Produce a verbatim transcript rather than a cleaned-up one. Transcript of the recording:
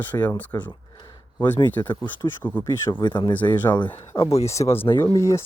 Що я вам скажу? Візьміть таку штучку, купіть, щоб ви там не заїжджали. Або якщо у вас знайомі є.